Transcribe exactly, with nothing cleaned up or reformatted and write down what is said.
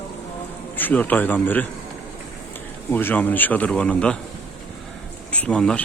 üç dört aydan beri Ulu Cami'nin şadırvanında Müslümanlar.